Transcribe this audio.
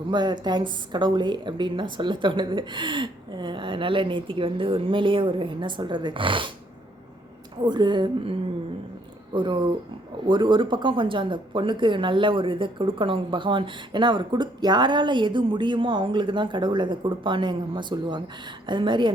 ரொம்ப thanks கடவுளே அப்படின்னு தான் சொல்ல தோணுது. அதனால் நேற்றுக்கு வந்து உண்மையிலேயே ஒரு என்ன சொல்கிறது, ஒரு ஒரு ஒரு ஒரு பக்கம் கொஞ்சம் அந்த பொண்ணுக்கு நல்ல ஒரு இதை கொடுக்கணும் பகவான். ஏன்னா அவர் யாரால் எது முடியுமோ அவங்களுக்கு தான் கடவுள் அதை கொடுப்பான்னு எங்கள் அம்மா சொல்லுவாங்க. அது மாதிரி.